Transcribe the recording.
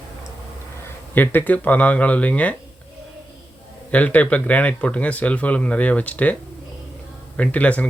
8க்கு 16 இல்லைங்க. எல் டைப்பில் கிரானைட் போட்டுங்க. செல்ஃபுகளும் நிறைய வச்சுட்டு வென்டிலேஷன்.